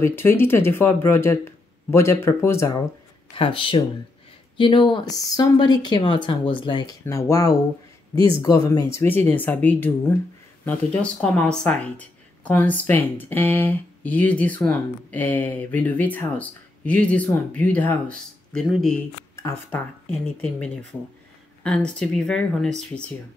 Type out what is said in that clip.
The 2024 budget proposal have shown. You know, somebody came out and was like, now wow, this government, wetin dem sabi do, now to just come outside, come spend, use this one, renovate house, use this one, build house. They know they after anything meaningful. And to be very honest with you,